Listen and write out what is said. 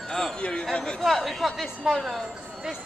Oh. Here you have it. We've got this model. This.